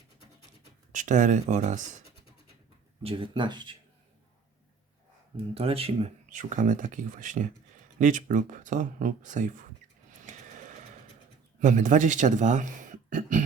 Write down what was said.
4 oraz 19. To lecimy. Szukamy takich właśnie liczb lub co? Lub sejfu. Mamy 22.